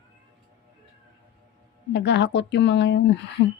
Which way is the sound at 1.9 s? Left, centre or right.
Left.